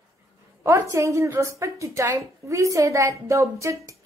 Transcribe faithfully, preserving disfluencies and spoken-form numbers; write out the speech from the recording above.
or change in respect to time, we say that the object.